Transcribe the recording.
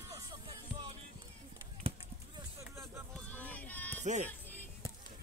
Szép!